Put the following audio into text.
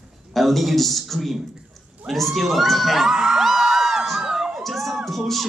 I will need you to scream in a scale of 10. Just some potion.